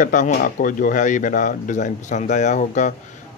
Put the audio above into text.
करता हूँ आपको जो है ये मेरा डिज़ाइन पसंद आया होगा।